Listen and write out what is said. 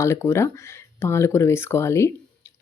పాలకూర వేసుకోవాలి.